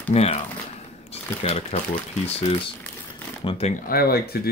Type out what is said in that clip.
Now, let's take out a couple of pieces. One thing I like to do